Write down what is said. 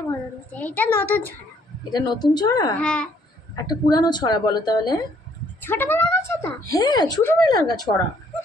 এটা নতুন ছড়া। এটা নতুন ছড়া? হ্যাঁ। একটা পুরানো ছড়া বলো তাহলে। ছোটবেলার আছে তো? হ্যাঁ, ছোটবেলার ছড়া।